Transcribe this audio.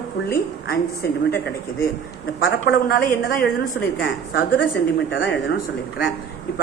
0.5 centimetre கிடைக்குது. இந்த பரப்பளவுனால என்னதான் எழுதணும்னு சொல்லியிருக்கேன்? சதுர சென்டிமீட்டர் தான் எழுதணும்னு சொல்லியிருக்கிறேன். இப்போ.